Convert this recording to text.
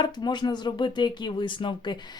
Можна зробити які висновки?